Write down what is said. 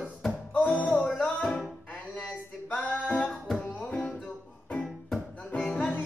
Oh Lord, en este bajo mundo donde la